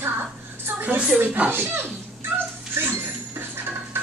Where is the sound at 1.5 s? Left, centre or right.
Right.